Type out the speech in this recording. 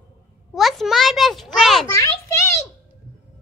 What's my best friend? I say.